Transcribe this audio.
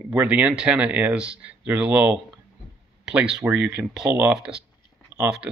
Where the antenna is, there's a little place where you can pull off the